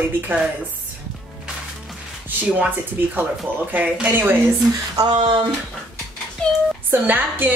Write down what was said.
Because she wants it to be colorful, okay? Anyways, some napkins.